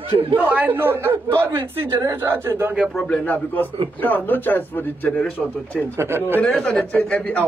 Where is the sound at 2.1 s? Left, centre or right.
Right.